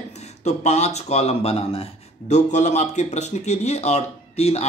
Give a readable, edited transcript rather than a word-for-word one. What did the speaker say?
तो 5 कॉलम बनाना है, 2 कॉलम आपके प्रश्न के लिए और 3।